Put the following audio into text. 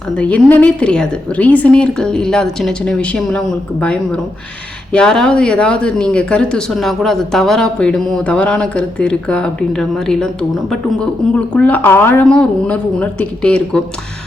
அந்த என்னன்னே தெரியாது, ரீசனே இல்லாத சின்ன சின்ன விஷயம்லாம் உங்களுக்கு பயம் வரும். யாராவது ஏதாவது நீங்கள் கருத்து சொன்னால் கூட அது தவறாக போயிடுமோ, தவறான கருத்து இருக்கா அப்படின்ற மாதிரிலாம் தோணும். பட் உங்களுக்குள்ள ஆழமாக ஒரு உணர்வு உணர்த்திக்கிட்டே இருக்கும்.